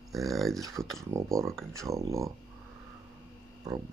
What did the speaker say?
عيد الفطر المبارك إن شاء الله. رب.